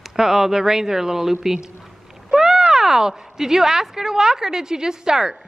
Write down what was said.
Uh-oh, the reins are a little loopy. Wow! Did you ask her to walk or did she just start?